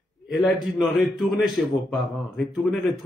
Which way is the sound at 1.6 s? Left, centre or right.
Centre.